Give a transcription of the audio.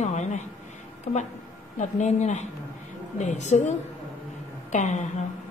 Nhỏ như này, các bạn đặt lên như này để giữ cà.